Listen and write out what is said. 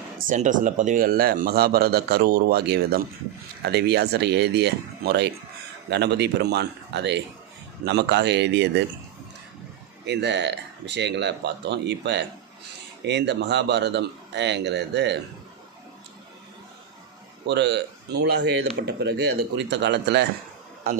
சென்ற சில பதிவுகளில் மகாபாரத கரு உருவாகிய விதம், அதை வியாசர் எழுதிய முறை, கணபதி பெருமான் அதை நமக்காக எழுதியது, இந்த விஷயங்களை பார்த்தோம். இப்போ இந்த மகாபாரதம்ங்கிறது ஒரு நூலாக எழுதப்பட்ட பிறகு அது குறித்த காலத்தில் அந்த